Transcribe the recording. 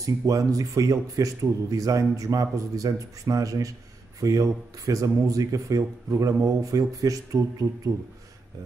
5 anos e foi ele que fez tudo, o design dos mapas, o design dos personagens, foi ele que fez a música, foi ele que programou, foi ele que fez tudo, tudo, tudo.